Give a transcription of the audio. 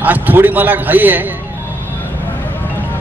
आज थोडी मला घाई आहे.